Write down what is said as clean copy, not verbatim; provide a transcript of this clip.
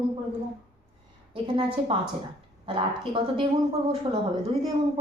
গুণ করে দিলাম। এখানে আছে 5-এর 8, তাহলে 8কে কত দিয়ে গুণ করবো 16 হবে, 2 দিয়ে গুণ।